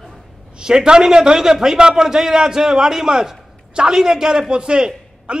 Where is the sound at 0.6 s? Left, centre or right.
Centre.